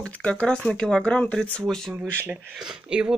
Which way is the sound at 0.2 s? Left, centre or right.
Left.